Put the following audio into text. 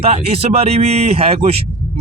تاں اس واری وی ہے کچھ؟